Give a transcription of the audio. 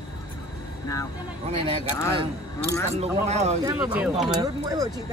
Nào. Con này nè, gạch nè, xanh luôn đó má ơi. Em mà bảo nhốt mũi của chị.